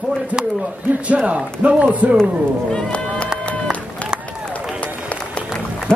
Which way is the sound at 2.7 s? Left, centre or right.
Left.